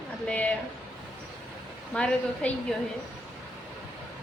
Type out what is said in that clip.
એટલે મારે તો થઈ ગયો છે.